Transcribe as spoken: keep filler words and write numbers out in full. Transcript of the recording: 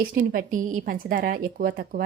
టేస్ట్ని బట్టి ఈ పంచదార ఎక్కువ తక్కువ.